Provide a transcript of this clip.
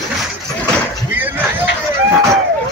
We in the air.